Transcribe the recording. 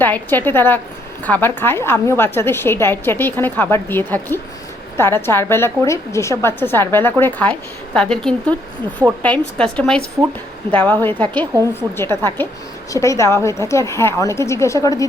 Diet চার্টে তারা খাবার খায়, আমিও বাচ্চাদের সেই ডায়েট চার্টেই এখানে খাবার দিয়ে থাকি। তারা চারবেলা করে, যেসব বাচ্চা চারবেলা করে খায় তাদের কিন্তু 4 Times customise food দেওয়া হয়ে থাকে, হোম ফুড যেটা থাকে সেটাই দেওয়া হয়ে থাকে। আর হ্যাঁ, অনেকে জিজ্ঞাসা করে, দিদি।